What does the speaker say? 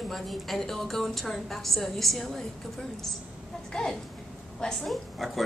Money, and it will go in turn back to UCLA. Go Bruins. That's good. Wesley? My question.